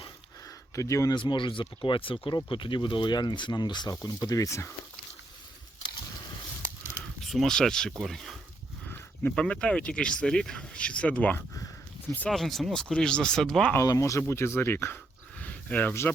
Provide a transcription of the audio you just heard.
Тоді вони зможуть запакувати це в коробку, тоді буде лояльна ціна на доставку. Ну, подивіться. Сумасшедший корінь. Не пам'ятаю тільки, чи це рік, чи це два. Цим саджанцем, ну, скоріш за все, два, але може бути і за рік. Вже.